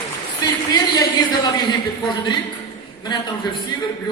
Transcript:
З тих пір я їздила в Єгипет кожен рік, мене там вже всі верблюди.